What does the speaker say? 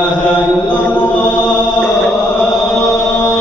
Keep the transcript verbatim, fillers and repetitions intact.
إلا الله.